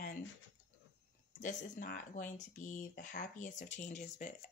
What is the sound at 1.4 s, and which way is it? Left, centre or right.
Speech, left.